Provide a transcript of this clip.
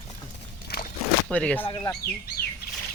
পড়ে গেছে।